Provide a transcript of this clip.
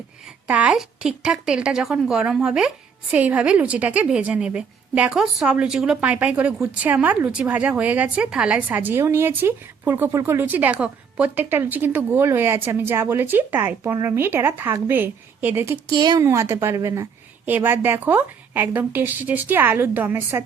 তাই ঠিকঠাক তেলটা যখন গরম হবে সেইভাবে লুচিটাকে ভেজে নেবে। দেখো সব লুচিগুলো পাই পাই করে ঘুরছে। আমার লুচি ভাজা হয়ে গেছে, থালায় সাজিয়েও নিয়েছি। ফুলকো ফুলকো লুচি, দেখো প্রত্যেকটা লুচি কিন্তু গোল হয়ে আছে। আমি যা বলেছি তাই। 15 মিনিট এরা থাকবে, এদেরকে কেউ নোয়াতে পারবে না। এবার দেখো একদম টেস্টি টেস্টি আলুর দমের সাথে।